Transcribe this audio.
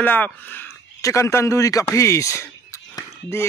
Chicken tandoori का piece.